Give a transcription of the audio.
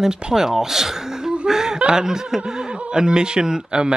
Name's Pie Arse. And Mission